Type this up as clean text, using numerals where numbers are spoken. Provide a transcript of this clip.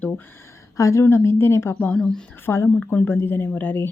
ಆದರೂ ನಮ್ಮ ಹಿಂದೆನೇ ಪಾಪ ಅವನು ಫಾಲೋ ಮಾಡ್ಕೊಂಡು ಬಂದಿದ್ದಾನೆ ಮುರಾರಿ.